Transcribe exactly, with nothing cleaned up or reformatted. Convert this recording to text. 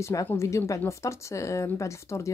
معكم فيديو من بعد ما فطرت، من بعد الفطور ديال.